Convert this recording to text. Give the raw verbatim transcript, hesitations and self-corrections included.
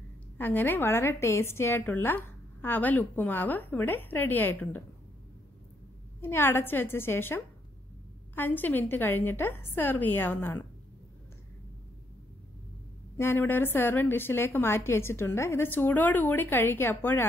അങ്ങനെ വളരെ ടേസ്റ്റി ആയിട്ടുള്ള അവൽ ഉപ്പുമാവ് ഇവിടെ റെഡിയായിട്ടുണ്ട്. ഇനി അടച്ചു വെച്ച ശേഷം അഞ്ച് മിനിറ്റ് കഴിഞ്ഞിട്ട് സെർവ് ചെയ്യാവുന്നതാണ്. ഞാനിവിടെ ഒരു സെർവിങ് ഡിഷിലേക്ക് മാറ്റി വെച്ചിട്ടുണ്ട്. ഇത് ചൂടോടുകൂടി കഴിക്കുക, അപ്പോഴാണ്.